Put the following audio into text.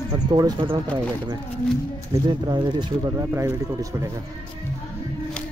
और कॉलेज पढ़ रहा हूँ प्राइवेट में, लेकिन प्राइवेट स्कूल पढ़ रहा है, प्राइवेट ही कॉलेज पढ़ेगा।